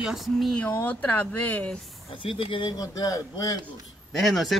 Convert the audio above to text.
Dios mío, otra vez. Así te quería encontrar, puercos. Déjenos ser.